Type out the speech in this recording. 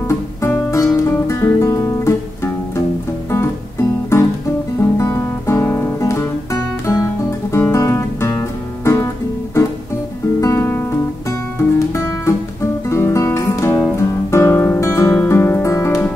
(no speech)